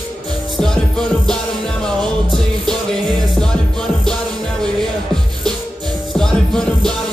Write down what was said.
Started from the bottom, now my whole team fucking here. Started from the bottom, now we here. Started from the bottom.